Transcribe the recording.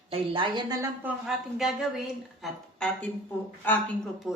Laylayan na lang po ang ating gagawin at akin ko po.